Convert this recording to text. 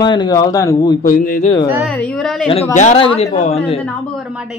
எனக்கு அவ்வளோதான். எனக்கு இப்போ இந்த இது சார் இவரால எனக்கு கேரா இருக்குது இப்போ வந்து. ஞாபகம் வர மாட்டேங்குது.